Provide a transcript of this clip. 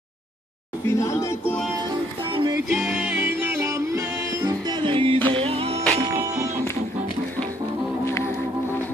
Final de cuentas me llena la mente de ideas.